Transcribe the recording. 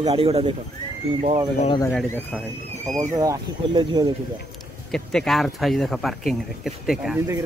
ଗାଡ଼ି ଗୋଟା ଦେଖ, ବଳଦ। ବଳଦ ଗାଡ଼ି ଦେଖ ଭାଇ। ସବୁବେଳେ ତ ଆଖି ଖୋଲିଲେ ଝିଅ ଦେଖୁଛ। କେତେ କାର ଥୁଆ ହେଇଛି ଦେଖ ପାର୍କିଂରେ, କେତେ କାର।